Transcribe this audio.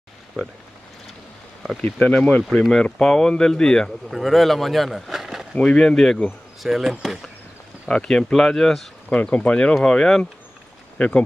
Aquí tenemos el primer pavón del día. Primero de la mañana. Muy bien, Diego. Excelente. Aquí en Playas con el compañero Fabián, el